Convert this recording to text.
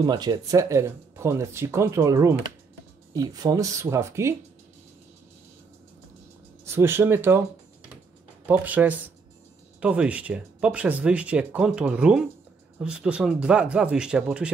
Tu macie CL, Phones, czyli Control Room i Phones, słuchawki. Słyszymy to poprzez to wyjście. Poprzez wyjście Control Room. To są dwa wyjścia, bo oczywiście.